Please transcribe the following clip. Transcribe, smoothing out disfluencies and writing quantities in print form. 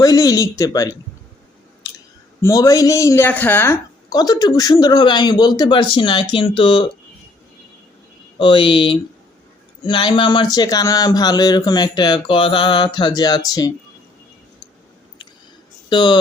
মোবাইলেই লিখতে পারি। মোবাইলেই লেখা কতটুকু সুন্দর হবে আমি বলতে পারছি না, কিন্তু ওই নাইমা আমার চেয়ে কানা ভালো, এরকম একটা কথা যে আছে। তো।